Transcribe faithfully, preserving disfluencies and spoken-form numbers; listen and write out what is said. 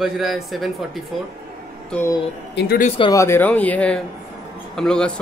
बज रहा है seven forty four. तो इंट्रोड्यूस करवा दे रहा हूँ, ये है हम लोग का।